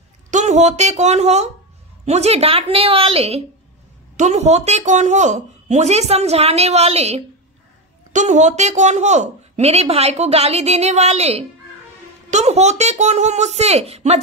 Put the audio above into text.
तुम होते कौन हो मुझे डांटने वाले? तुम होते कौन हो मुझे समझाने वाले? तुम होते कौन हो मेरे भाई को गाली देने वाले? तुम होते कौन हो मुझसे?